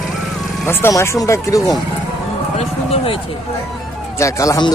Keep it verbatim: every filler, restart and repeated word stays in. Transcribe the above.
রাস্তা মাশরুমটা কিরকম? অনেক সুন্দর হয়েছে। যাক, আলহামদুলিল্লাহ।